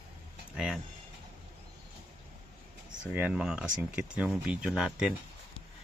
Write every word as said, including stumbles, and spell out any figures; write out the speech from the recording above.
Ayan. So yan mga kasingkit yung video natin.